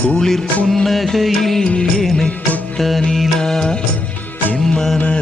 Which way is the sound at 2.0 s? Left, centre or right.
Centre.